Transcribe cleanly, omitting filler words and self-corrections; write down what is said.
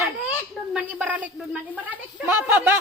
Ibaralik dun man, ibaralik dun man, ibaralik dun. Mapaba.